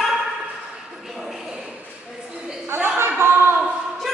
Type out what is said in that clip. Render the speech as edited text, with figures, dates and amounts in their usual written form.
Okay, let's do this. I want my ball.